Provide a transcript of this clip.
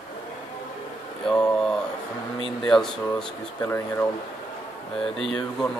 Ja, för min del så spelar det ingen roll. Det är Djurgården.